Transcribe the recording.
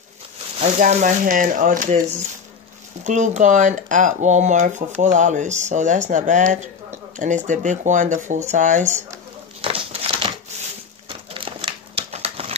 I got my hand on this glue gun at Walmart for $4, so that's not bad. And it's the big one, the full size.